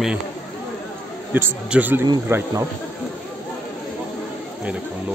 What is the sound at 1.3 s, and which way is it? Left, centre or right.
A man's voice, right.